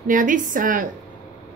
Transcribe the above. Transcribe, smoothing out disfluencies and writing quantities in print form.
Now this